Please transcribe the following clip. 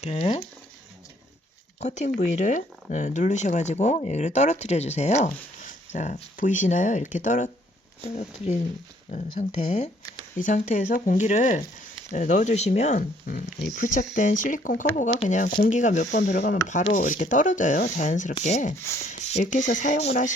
이렇게 커팅 부위를 누르셔가지고 여기를 떨어뜨려 주세요. 자, 보이시나요? 이렇게 떨어뜨린 상태. 이 상태에서 공기를 넣어주시면 이 부착된 실리콘 커버가 그냥 공기가 몇 번 들어가면 바로 이렇게 떨어져요. 자연스럽게. 이렇게 해서 사용을 하시면.